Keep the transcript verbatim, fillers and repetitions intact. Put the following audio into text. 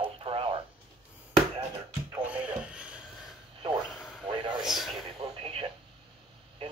Per hour. Hazard, tornado. Source, radar indicated rotation.